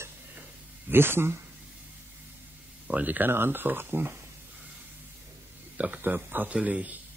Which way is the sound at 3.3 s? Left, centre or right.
Right.